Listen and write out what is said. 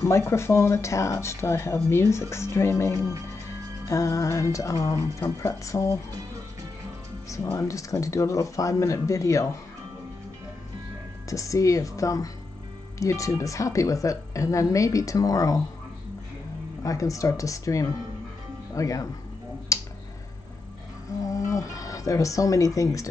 Microphone attached. I have music streaming and from Pretzel. So I'm just going to do a little 5-minute video to see if YouTube is happy with it, and then maybe tomorrow I can start to stream again. There are so many things to